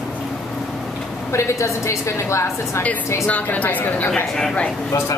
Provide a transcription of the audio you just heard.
But if it doesn't taste good in a glass, it's not going to taste good. Not going to taste good in your pint. Right. Must have.